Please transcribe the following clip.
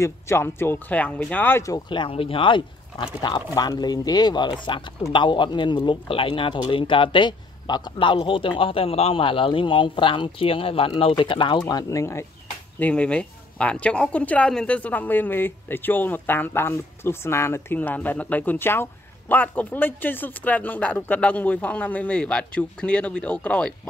រៀបចំចូលឃ្លាំងវិញហើយ ចូលឃ្លាំងវិញហើយ។ បាទ គឺថាអត់បានលេងទេ បាទ ដោយសារក្តៅ អត់មានមលុបកន្លែងណាទៅលេងកើតទេ។ បាទ ក្តៅរហូតទាំងអស់តែម្ដង។ បាទ ឥឡូវនេះម៉ោង5ជាងហើយ បាទ នៅតែក្តៅ។ បាទ នឹងនេះមេមេ បាទ អញ្ចឹងអរគុណច្រើនមែនទែនសម្រាប់មេមេដែលចូលមកតាមដានទស្សនានៅធីមឡានបែបនឹកដីគុណចៅ។ បាទ កុំភ្លេចចុច Subscribe និងដាក់រូបកណ្ដឹងមួយផងណាមេមេ។ បាទ ជួបគ្នានៅវីដេអូក្រោយ។